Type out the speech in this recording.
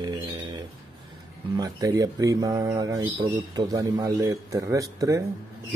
Materia prima y productos de animales terrestres.